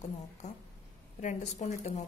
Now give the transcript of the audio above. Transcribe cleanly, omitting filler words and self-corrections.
നോക്കാം. 2 സ്പൂൺ ഇട്ട് നോക്കാം.